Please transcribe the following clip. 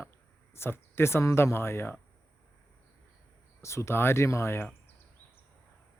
സത്യസന്ധമായ, സുതാര്യമായ.